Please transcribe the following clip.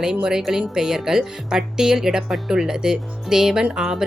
தலைமுறைகளின் பெயர்கள் பட்டியலிடப்பட்டுள்ளது. தேவன்.